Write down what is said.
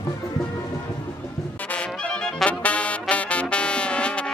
(no speech)